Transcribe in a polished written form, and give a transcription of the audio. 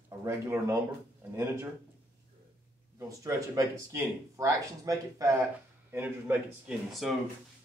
A regular number, an integer. You're going to stretch it, make it skinny. Fractions make it fat, integers make it skinny. So